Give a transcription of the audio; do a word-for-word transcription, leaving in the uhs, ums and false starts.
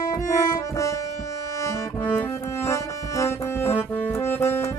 (no speech)